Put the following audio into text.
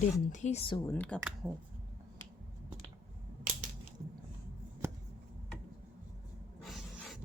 เด่นที่ 0 กับ 6